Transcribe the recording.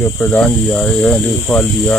प्रधान जी आए हैं, लेखपाल भी।